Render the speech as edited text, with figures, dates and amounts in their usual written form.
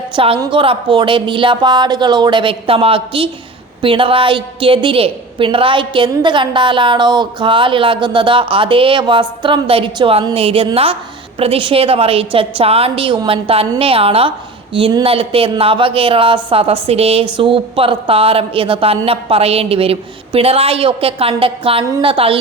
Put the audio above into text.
ചങ്കുറപ്പോടെ നിലപാടുകളോടെ വ്യക്തമാക്കി പിണറായിക്കെതിരെ, പിണറായിക്ക് എന്ത് കണ്ടാലാണോ കാലിളകുന്നത് അതേ വസ്ത്രം ധരിച്ചു വന്നിരുന്ന പ്രതിഷേധമറിയിച്ച ചാണ്ടി ഉമ്മൻ തന്നെയാണ് ഇന്നലത്തെ നവകേരള സദസ്സിലെ സൂപ്പർ താരം എന്ന് തന്നെ പറയേണ്ടി വരും. പിണറായിയൊക്കെ കണ്ട് കണ്ണ് തള്ളി.